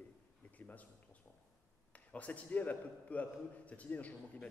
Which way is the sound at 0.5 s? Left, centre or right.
Left.